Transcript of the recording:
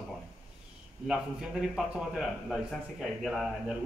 Pone. La función del impacto lateral, la distancia que hay del